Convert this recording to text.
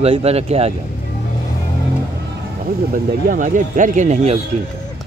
वही पर रखे आ जाओ। बहुत बंदरिया हमारे डर के नहीं आउती।